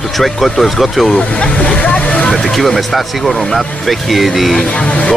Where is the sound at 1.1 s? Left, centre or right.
Left.